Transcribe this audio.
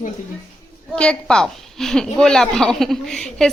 Cake पाव, गोला पाव हे.